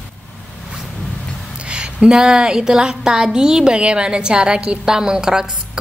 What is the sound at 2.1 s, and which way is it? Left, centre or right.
A woman's voice, centre.